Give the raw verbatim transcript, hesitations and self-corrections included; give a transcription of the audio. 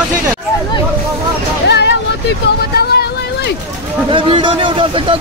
मैं वीडियो नहीं उठा सकता।